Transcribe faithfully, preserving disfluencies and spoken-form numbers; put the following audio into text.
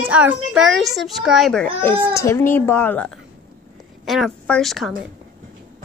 Our first subscriber is Tiffany Barlow. And our first comment.